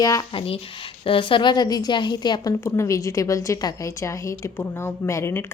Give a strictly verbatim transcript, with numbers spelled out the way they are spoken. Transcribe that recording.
आणि सर्वात आधी जे आहे ते आपण पूर्ण व्हेजिटेबल जे टाकायचे आहे ते पूर्ण मॅरिनेट.